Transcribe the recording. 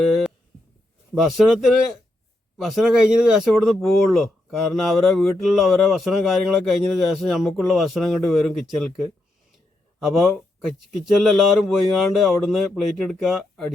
ഭക്ഷണം കഴിഞ്ഞതിന് ശേഷം ഇവിടുന്ന് പോവുള്ളൂ. കാരണം അവരെ വീട്ടിലുള്ള അവരെ ഭക്ഷണം കാര്യങ്ങളൊക്കെ കഴിഞ്ഞതിന് ശേഷം നമുക്കുള്ള ഭക്ഷണം കൊണ്ട് വരും കിച്ചണിലേക്ക്. അപ്പോൾ കിച്ചണിൽ എല്ലാവരും പോയിങ്ങാണ്ട് അവിടുന്ന് പ്ലേറ്റ് എടുക്കുക.